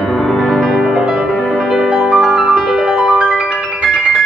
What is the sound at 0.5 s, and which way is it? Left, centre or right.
Music, centre.